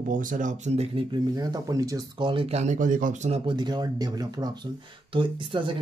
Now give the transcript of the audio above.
बहुत सारे ऑप्शन देखने के लिए मिल जाएगा। तो आपको नीचे स्क्रॉल करके आने के बाद एक ऑप्शन आपको दिख रहा होगा डेवलपर ऑप्शन। तो इस तरह से।